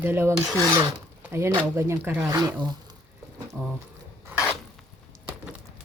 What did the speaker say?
2 kilo. Ayan na, oh, ganyan karami, oh. Oh.